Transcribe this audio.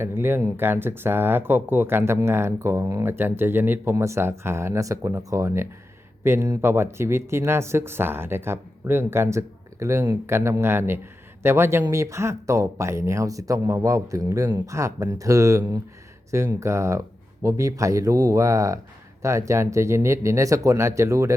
เรื่องการศึกษาครอบครัวการทำงานของอาจารย์จยนิตพรหมสาขาณสกลนครเนี่ย เป็นประวัติชีวิตที่น่าศึกษานะครับ เรื่องการทำงานเนี่ยแต่ว่ายังมีภาคต่อไปเนี่ยเราสิต้องมาเว้าถึงเรื่องภาคบันเทิง ซึ่งก็บ่มีไผรู้ว่าถ้าอาจารย์จยนิตนี่ในสกลอาจจะรู้นะ